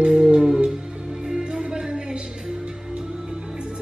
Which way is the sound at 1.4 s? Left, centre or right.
Right.